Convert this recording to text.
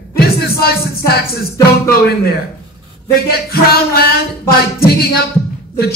Business license taxes don't go in there. They get crown land by digging up the